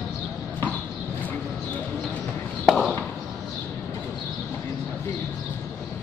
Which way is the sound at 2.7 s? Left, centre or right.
Centre.